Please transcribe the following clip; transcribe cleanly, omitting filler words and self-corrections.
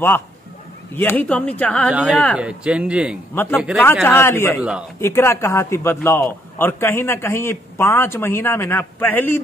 वाह, यही तो हमनी चाहा हलियै यार। चेंजिंग। मतलब का चाहा हलियै? एकरा कहा थी बदलाव। और कहीं ना कहीं ये 5 महीना में ना पहली।